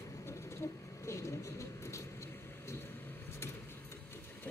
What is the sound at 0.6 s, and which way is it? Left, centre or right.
Speech, centre.